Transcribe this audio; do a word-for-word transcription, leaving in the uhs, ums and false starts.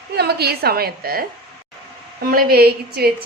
നമുക്ക് ഈ സമയത്ത് നമ്മൾ വേവിച്ച് വെച്ച്.